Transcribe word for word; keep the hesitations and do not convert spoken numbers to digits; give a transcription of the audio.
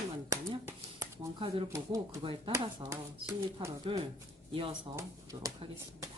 거니까요. One card를 보고 그거에 따라서 심리 타로를 이어서 보도록 하겠습니다.